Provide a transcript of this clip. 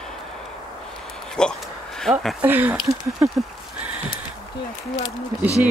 O! O. J'ai